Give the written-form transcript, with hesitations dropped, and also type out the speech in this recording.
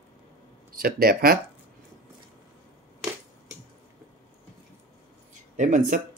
Sạch đẹp hết. Để mình xách.